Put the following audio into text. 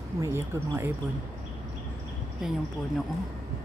Umiiyak yung mga ibon. Yan yung puno, oh.